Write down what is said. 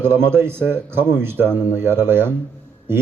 Yargılamada ise kamu vicdanını yaralayan, iyi